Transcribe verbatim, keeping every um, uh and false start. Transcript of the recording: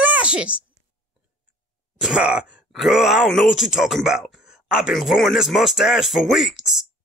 Lashes. Girl, I don't know what you're talking about. I've been growing this mustache for weeks.